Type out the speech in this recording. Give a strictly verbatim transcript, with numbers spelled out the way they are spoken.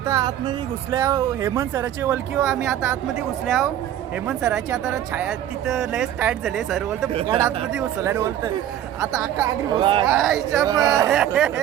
आता आतमध्ये घुसल्या हेमंत सराचे वलकी हो, आम्ही आता आतमध्ये घुसल्या. हेमंत सराची आता छाया तिथं लयच टाईट झाले. सर बोलतो फुकाट आतमध्ये घुसला बोलतो आता अक्का आगरी.